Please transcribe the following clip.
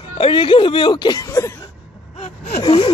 Are you gonna be okay?